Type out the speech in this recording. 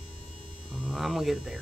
I'm going to get it there.